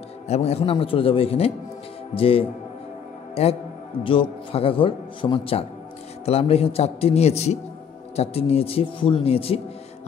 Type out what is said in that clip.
এবং এখন আমরা চলে যাব এখানে যে 1 যোগ ফাঁকা ঘর সমান 4। তাহলে আমরা এখানে 4টি নিয়েছি, ফুল নিয়েছি।